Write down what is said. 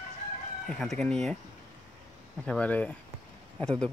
এখান থেকে নিয়ে একেবারে এত দূর।